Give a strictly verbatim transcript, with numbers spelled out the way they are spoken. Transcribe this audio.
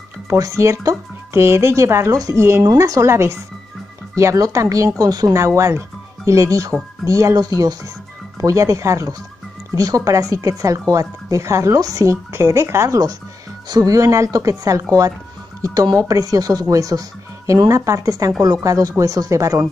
Por cierto, que he de llevarlos y en una sola vez. Y habló también con su nahual y le dijo: di a los dioses, voy a dejarlos. Y dijo para sí Quetzalcóatl: ¿dejarlos? Sí, ¿qué dejarlos? Subió en alto Quetzalcóatl y tomó preciosos huesos. En una parte están colocados huesos de varón.